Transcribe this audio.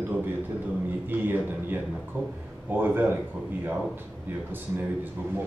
Dobijete da vam je I1 jednako, ovo je veliko I out, iako se ne vidi zbog mog